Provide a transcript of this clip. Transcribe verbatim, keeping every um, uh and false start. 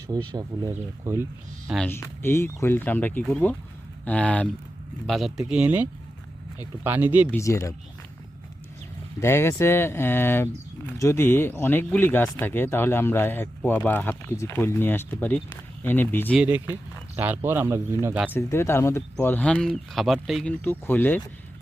সরিষা ফুলের খৈল। এই খৈলটা আমরা কি করব, বাজার থেকে এনে একটু পানি দিয়ে ভিজিয়ে রাখবো। দেখা গেছে যদি অনেকগুলি গাছ থাকে তাহলে আমরা এক পোয়া বা হাফ কেজি খৈল নিয়ে আসতে পারি, এনে ভিজিয়ে রেখে তারপর আমরা বিভিন্ন গাছে দিতে পারি। তার মধ্যে প্রধান খাবারটাই কিন্তু খৈলের।